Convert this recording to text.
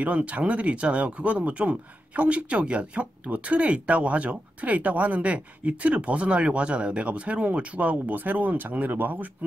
이런 장르들이 있잖아요. 그거는 뭐 좀 형식적이야. 뭐 틀에 있다고 하죠. 틀에 있다고 하는데 이 틀을 벗어나려고 하잖아요. 내가 뭐 새로운 걸 추구하고 뭐 새로운 장르를 뭐 하고 싶은.